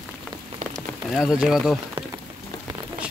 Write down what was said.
Ena ase jaga toh.